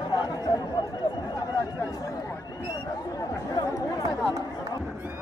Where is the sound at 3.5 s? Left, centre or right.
Left.